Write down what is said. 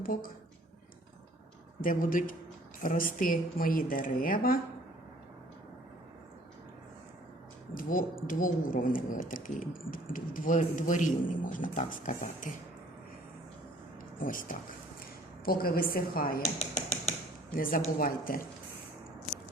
Де будуть рости мої дерева. Двоуровневий такий, дворівний, можна так сказати. Ось так. Поки висихає, не забувайте.